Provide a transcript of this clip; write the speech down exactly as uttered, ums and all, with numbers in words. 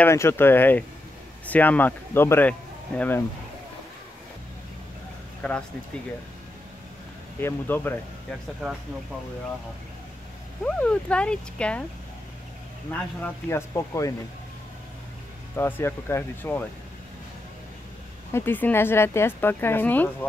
Neviem, čo to je, hej. Siamak, dobre, neviem. Krásny tiger. Je mu dobre, jak sa krásne opaluje, aha. Uú, tvarička. Nažratý a spokojný. To asi ako každý človek. A ty si nažratý a spokojný? Ja.